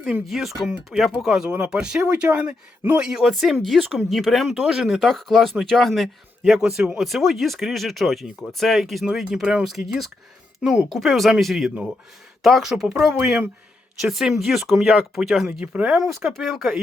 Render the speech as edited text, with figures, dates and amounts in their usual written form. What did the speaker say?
Диском, я показував, вона паршиво тягне. Ну і оцим диском Дніпрем теж не так класно тягне, як оцим. Оцей диск ріже чотенько. Це якийсь новий дніпремовський диск. Ну, купив замість рідного. Так що попробуємо, чи цим диском як потягне дніпроемовська пилка. І